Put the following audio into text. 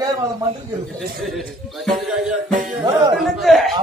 மந்திரிக்கு.